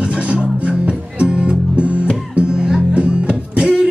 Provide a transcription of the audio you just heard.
Ты.